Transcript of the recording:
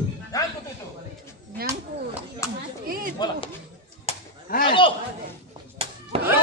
Nyangkut itu. Nyangkut. Itu. Bola. Aduh.